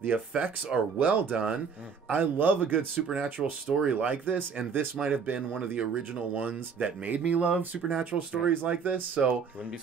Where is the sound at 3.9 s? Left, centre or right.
Right.